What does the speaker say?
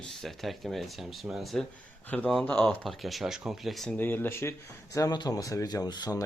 Sizə təqdim edəcəyimiz mənzil Xırdalanda Av Park yaşayış kompleksində yerləşir. Zəhmət olmasa videomuzu sonuna